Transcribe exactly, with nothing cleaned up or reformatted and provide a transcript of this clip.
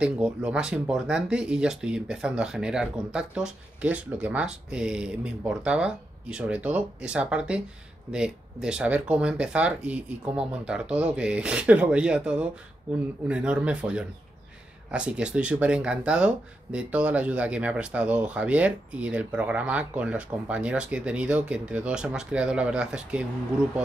Tengo lo más importante y ya estoy empezando a generar contactos, que es lo que más eh, me importaba, y sobre todo esa parte de, de saber cómo empezar y, y cómo montar todo, que, que lo veía todo un, un enorme follón. Así que estoy súper encantado de toda la ayuda que me ha prestado Javier y del programa con los compañeros que he tenido, que entre todos hemos creado, la verdad es que un grupo.